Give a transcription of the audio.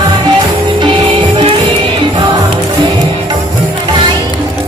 है उसने बड़े भाव से।